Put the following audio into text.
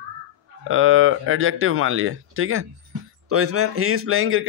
Adjective मान लिए, ठीक है। तो इसमें he is playing cricket.